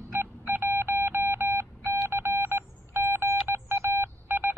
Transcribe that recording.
(no speech)